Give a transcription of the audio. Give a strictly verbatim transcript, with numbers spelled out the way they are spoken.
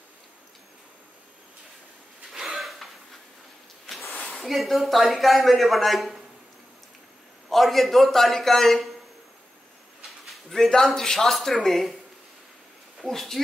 ये दो तालिकाएं मैंने बनाई और ये दो तालिकाएं वेदांत शास्त्र में उस चीज।